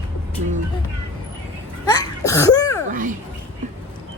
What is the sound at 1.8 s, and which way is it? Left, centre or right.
Sneeze, centre.